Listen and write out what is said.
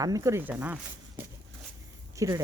안 미끄러지잖아. 길을.